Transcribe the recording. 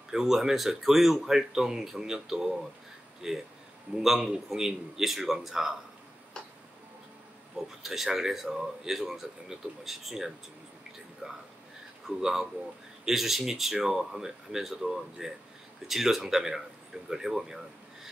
배우 하면서 교육 활동 경력도 이제 문광부 공인 예술 강사 뭐부터 시작을 해서 예술 강사 경력도 뭐 십수년 지금 되니까 그거 하고 예술 심리치료 하면서도 이제 그 진로 상담이나 이런 걸 해보면.